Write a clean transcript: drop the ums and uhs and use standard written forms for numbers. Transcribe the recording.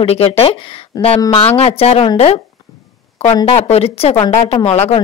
കുടിക്കട്ടെ. മാങ്ങ അച്ചാറുണ്ട്, പൊരിച്ച കൊണ്ടാട്ട മുളകുണ്ട്.